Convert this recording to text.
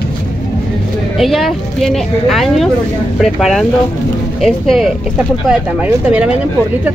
Ella tiene años preparando esta pulpa de tamarindo. También la venden por litro.